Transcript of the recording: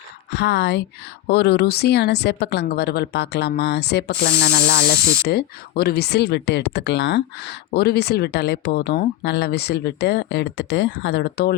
Hi, ஒரு ருசியான சேப்பக்கிழங்கு வறுவல் பார்க்கலாமா? சேப்பக்கிழங்கை நல்லா அலசிட்டு ஒரு விசில் விட்டு எடுத்துக்கலாம். ஒரு விசில் விட்டாலே போதும். நல்லா விசில் விட்டு எடுத்துட்டு அதோட தோல்.